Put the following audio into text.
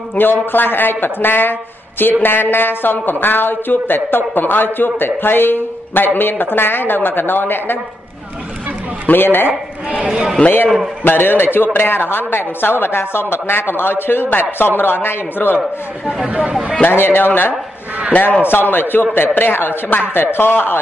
ញោមខ្លះអាចប្រាថ្នាជាតិណាណាសូមកុំឲ្យជួបតែទុក្ខ កុំឲ្យជួបតែភ័យ បែបមានប្រាថ្នានៅមួយកណោអ្នកហ្នឹងមានទេ? មាន។ បើរឿងដែលជួបព្រះអរហន្តបែបមិនសូវ បើថាសុំប្រាថ្នាកុំឲ្យឈឺ បែបសុំរាល់ថ្ងៃមិនស្រួលណាញាតិញោមណា។ ហ្នឹងសុំឲ្យជួបតែព្រះ ឲ្យច្បាស់តែធម៌ឲ្យ